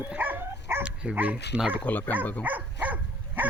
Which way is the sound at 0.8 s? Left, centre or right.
Centre.